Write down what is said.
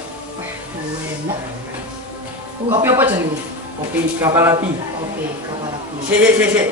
Wah, enak. Kopi apa jenenge? Kopi Kapal Api. Kopi Kapal Api. Sik, sik, sik, sik.